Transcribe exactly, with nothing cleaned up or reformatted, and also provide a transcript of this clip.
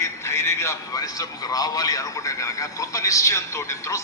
ధైర్యంగా పరిశ్రమకు రావాలి అనుకుంటే కనుక కృత నిశ్చయంతో దృఢ.